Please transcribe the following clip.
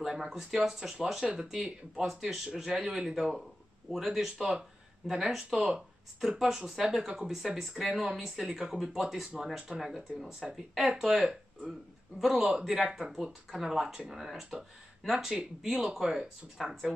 Ako se ti osjećaš loše, da ti osjetiš želju ili da uradiš to, da nešto strpaš u sebe kako bi sebi skrenuo misli ili kako bi potisnuo nešto negativno u sebi. E, to je vrlo direktan put ka navlačenju na nešto. Znači, bilo koje supstance.